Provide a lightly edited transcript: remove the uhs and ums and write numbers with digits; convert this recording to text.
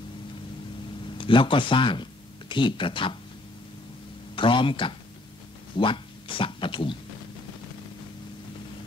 แล้วก็สร้างที่ประทับ พร้อมกับ วัดสระปทุม